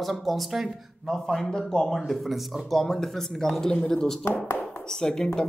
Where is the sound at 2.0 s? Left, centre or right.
Centre.